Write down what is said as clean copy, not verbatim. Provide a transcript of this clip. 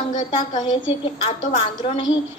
સંગતા કહે છે કે આ તો વાંદરો નહીં.